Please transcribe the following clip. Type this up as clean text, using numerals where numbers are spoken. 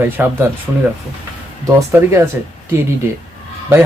ভাই সাবধান, শুনে রাখো। 10 তারিখে আছে টেডি ডে। ভাই।